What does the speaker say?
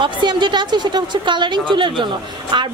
অপসিয়াম যেটা আছে সেটা হচ্ছে কালারিং চুলের জন্য, আর।